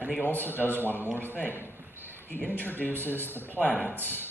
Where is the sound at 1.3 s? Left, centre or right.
Left.